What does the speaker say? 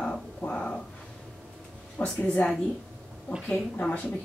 Kwa wasikilizaji, okay, na mashabiki.